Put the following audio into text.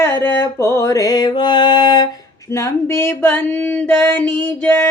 ಪೊರೆವ. ನಂಬಿ ಬಂದ ನಿಜ.